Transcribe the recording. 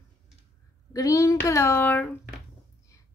Green color.